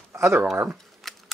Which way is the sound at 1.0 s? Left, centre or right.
Centre.